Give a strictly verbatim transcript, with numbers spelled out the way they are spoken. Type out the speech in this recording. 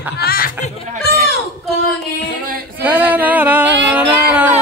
Tú con él.